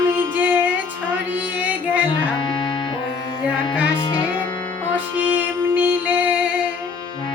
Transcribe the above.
আমি যে ছড়িয়ে গেলাম ওই আকাশে অসীম নীলে।